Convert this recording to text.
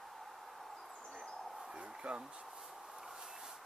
Here it comes.